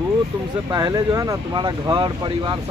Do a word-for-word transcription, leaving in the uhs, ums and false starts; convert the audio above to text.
तुमसे पहले जो है ना तुम्हारा घर परिवार।